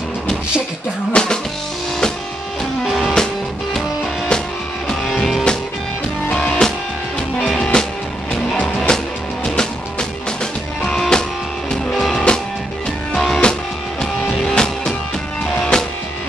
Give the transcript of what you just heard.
Shake it down now.